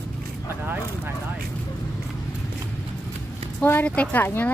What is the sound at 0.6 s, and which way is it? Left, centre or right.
Speech, right.